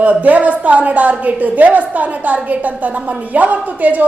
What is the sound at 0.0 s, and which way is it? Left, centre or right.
A woman's voice, right.